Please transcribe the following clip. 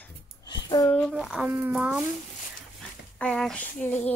So, Mom, I actually